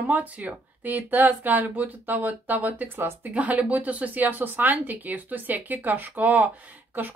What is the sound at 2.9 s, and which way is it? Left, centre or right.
Speech, right.